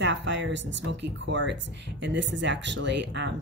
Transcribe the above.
Sapphires and smoky quartz, and this is actually